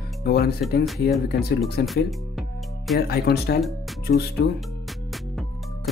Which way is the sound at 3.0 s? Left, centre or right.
Left.